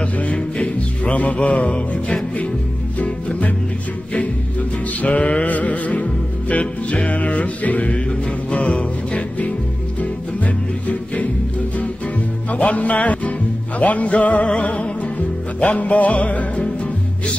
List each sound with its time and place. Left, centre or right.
0.0 s music: left
5.0 s music: left
12.4 s music: left